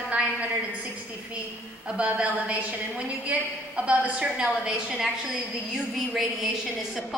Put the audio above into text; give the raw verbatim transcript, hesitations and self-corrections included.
nine hundred sixty feet above elevation. And when you get above a certain elevation, actually the U V radiation is supposed